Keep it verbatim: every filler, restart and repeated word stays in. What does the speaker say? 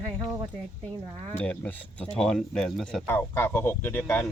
ให้เฮาก็จะเต็งหลา แดดมันสะท้อนแดดมันสะ เก้าเก้ากับหกตัวเดียวกัน